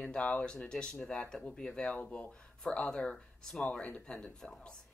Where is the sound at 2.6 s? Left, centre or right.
Centre.